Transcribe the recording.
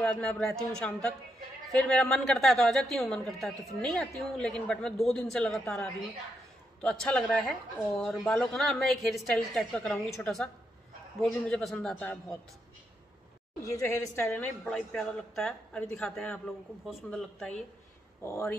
बाद मैं अब रहती हूँ शाम तक, फिर मेरा मन करता है तो आ जाती हूँ, मन करता है तो फिर नहीं आती हूँ, लेकिन बट मैं 2 दिन से लगातार आ रही हूँ तो अच्छा लग रहा है। और बालों का ना मैं एक hair style type का कराऊंगी छोटा सा, वो भी मुझे पसंद आता है बहुत। ये जो हेयर स्टाइल है ना, ये बड़ा ही प्यारा लगता है, अभी दिखाते हैं आप लोगों को, बहुत सुंदर लगता है ये। और।